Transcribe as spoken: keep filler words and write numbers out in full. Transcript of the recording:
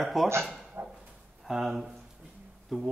Airport, and the